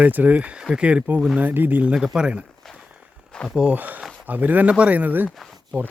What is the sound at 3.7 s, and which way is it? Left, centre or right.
Speech, right.